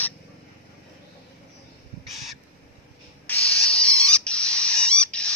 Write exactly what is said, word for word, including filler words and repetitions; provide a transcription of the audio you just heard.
(no speech)